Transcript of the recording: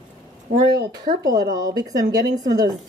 royal purple at all because I'm getting some of those